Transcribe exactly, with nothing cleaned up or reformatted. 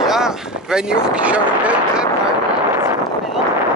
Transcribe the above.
Ja, ik weet niet of ik je zo in beeld heb, maar...